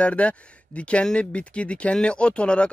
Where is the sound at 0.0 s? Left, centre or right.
Left.